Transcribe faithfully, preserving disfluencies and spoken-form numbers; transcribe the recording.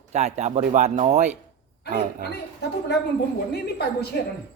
จ้าจ้าบริวารน้อย อันนี้ เออเออ อันนี้ถ้าพูดไปแล้วมันผมบวชนี่นี่ไปโบเชตแล้วนี่